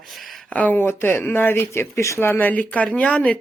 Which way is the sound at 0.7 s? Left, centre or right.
Left.